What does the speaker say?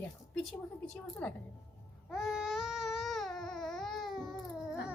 দেখো, পিছিয়ে বসে, পিছিয়ে বসে দেখা যাবে।